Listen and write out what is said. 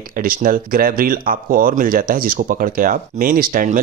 Additional grab reel आपको और मिल जाता है जिसको पकड़ के आप मेन स्टैंड में।